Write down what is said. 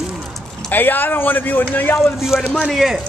Hey, you all don't want to be with none. You all want to be where the money at.